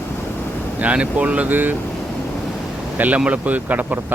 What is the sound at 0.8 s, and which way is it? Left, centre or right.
Speech, right.